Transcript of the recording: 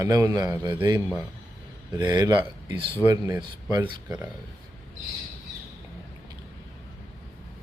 માનવના હૃદયમાં રહેલા ઈશ્વરને સ્પર્શ કરાવે છે.